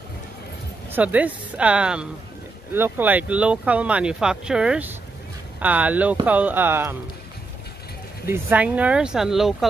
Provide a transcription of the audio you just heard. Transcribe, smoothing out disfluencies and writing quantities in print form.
So this look like local manufacturers, local designers and local